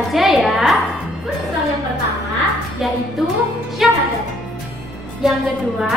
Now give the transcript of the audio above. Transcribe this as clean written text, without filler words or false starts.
Saja ya. Rukun Islam yang pertama yaitu syahadat. Yang kedua